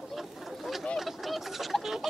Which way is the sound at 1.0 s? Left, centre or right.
Centre.